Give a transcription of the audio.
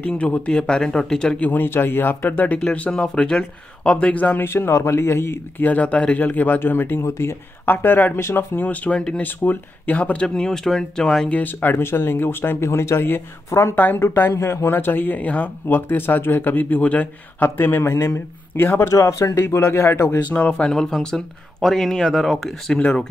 जो होती है पेरेंट और टीचर की होनी चाहिए। After the declaration of result of the examination, normally यही किया जाता है, रिजल्ट के बाद जो है मीटिंग होती है। After admission of new student in school, यहाँ पर जब न्यू स्टूडेंट जब आएंगे एडमिशन लेंगे उस टाइम पे होनी चाहिए। From time to time होना चाहिए, यहाँ वक्त के साथ जो है कभी भी हो जाए, हफ्ते में, महीने में। यहाँ पर जो ऑप्शन डी बोला गया है at occasional of annual function और any other similar.